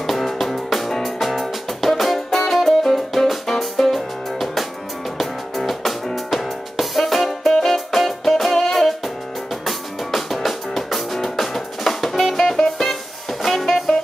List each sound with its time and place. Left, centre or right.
0.0 s music: centre